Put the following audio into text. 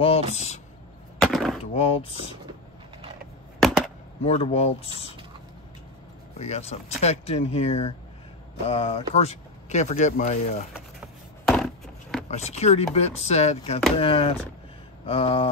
DeWalt's, DeWalt's, more DeWalt's. We got some Tekton here. Of course, can't forget my my security bit set. Got that.